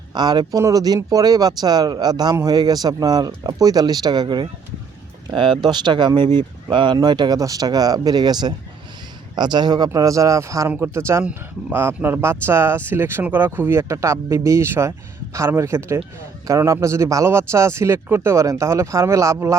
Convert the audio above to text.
আর 15 দিন পরেই বাচ্চার দাম হয়ে গেছে আপনার 45 টাকা করে, 10 টাকা মেবি, 9 টাকা 10 টাকা বেড়ে গেছে। আর যাই হোক, আপনারা যারা ফার্ম করতে চান, আপনার বাচ্চা সিলেকশন করা খুবই একটা টাফ বিষয় ফার্মের ক্ষেত্রে। কারণ আপনি যদি ভালো বাচ্চা সিলেক্ট করতে পারেন তাহলে ফার্মে লাভ।